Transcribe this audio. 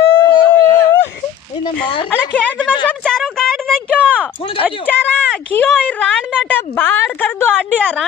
अरे खेत में सब चारो काट नाख्यो। कुण काट्यो? चारा कियो ई राण ने अठे बाड़ कर दो, आडी आ राण।